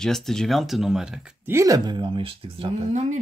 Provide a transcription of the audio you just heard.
29 numerek. Ile my mamy jeszcze tych zdrapek? No.